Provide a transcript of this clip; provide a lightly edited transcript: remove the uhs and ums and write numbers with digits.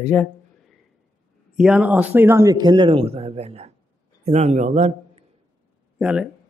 Yani aslında inanmıyor kendileri muhtemelen böyle. İnanmıyorlar. Yani.